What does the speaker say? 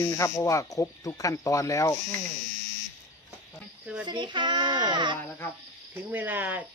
ครับ เพราะว่าครบทุกขั้นตอนแล้ว สวัสดีค่ะ ได้เวลาแล้วครับ ถึงเวลา